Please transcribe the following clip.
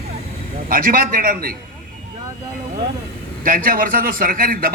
अजिबात देणार नाही. त्यांच्यावरचा जो सरकारी दबाव.